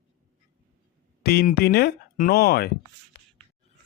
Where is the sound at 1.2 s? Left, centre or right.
Left.